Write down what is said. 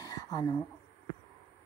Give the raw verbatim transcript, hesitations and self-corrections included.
あの。